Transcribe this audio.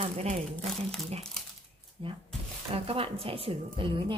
Làm cái này để chúng ta trang trí này nhá. Và các bạn sẽ sử dụng cái lưới này.